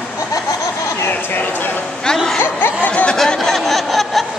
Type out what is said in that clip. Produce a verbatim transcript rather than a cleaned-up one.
Yeah, tattletale.